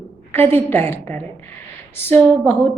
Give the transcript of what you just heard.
ಕದೀತಾ ಇರ್ತಾರೆ. ಸೊ ಬಹು.